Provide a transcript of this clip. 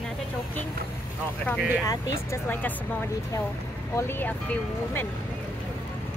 Another joking from the artist, just like a small detail, only a few women.